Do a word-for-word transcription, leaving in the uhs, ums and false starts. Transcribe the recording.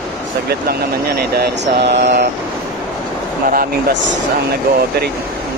Saglit lang naman yan eh dahil sa maraming bus ang nag-ooperate.